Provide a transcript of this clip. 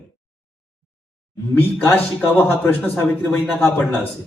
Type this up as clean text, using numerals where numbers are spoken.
मी का शिकावं हा प्रश्न सावित्रीबाईंना का पडला असेल?